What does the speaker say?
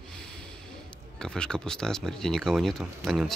Кафешка пустая, смотрите, никого нету. Они вон.